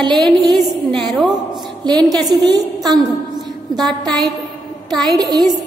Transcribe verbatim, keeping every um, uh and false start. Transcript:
Lane is narrow, lane कैसी थी? तंग। The tide tide is.